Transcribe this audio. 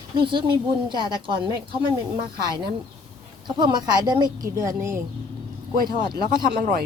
รู้สึกมีบุญจ้ะแต่ก่อนไม่เขาไม่มาขายนะ เขาเพิ่งมาขายได้ไม่กี่เดือนนี่เอง กล้วยทอดแล้วก็ทำอร่อย